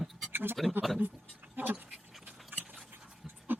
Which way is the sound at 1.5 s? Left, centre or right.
Right.